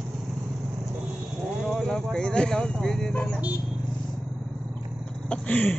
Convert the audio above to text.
ನಾವು ಕೈದಾಗ ನಾವು.